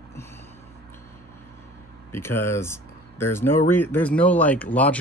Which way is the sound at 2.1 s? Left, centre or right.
Centre.